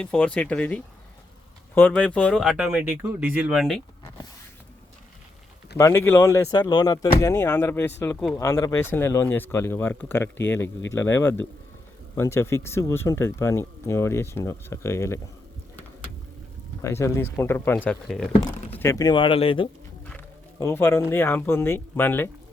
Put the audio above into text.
4 seater ఇది, 4x4 automatic diesel బండి. బండికి లోన్ లేదు సార్, లోన్ వస్తుంది కానీ ఆంధ్రప్రదేశ్లకు ఆంధ్రప్రదేశ్లోనే లోన్ చేసుకోవాలి. ఇక వర్క్ కరెక్ట్ చేయలేదు, ఇట్లా లేవద్దు, మంచిగా ఫిక్స్ కూర్చుంటుంది పని. ఎవడు చేసిండో చక్కగా చేయలే, పైసలు తీసుకుంటారు, పని చక్కగా చేయరు. స్టెప్ని వాడలేదు, ఊఫర్ ఉంది, యాంప్ ఉంది బండ్లే.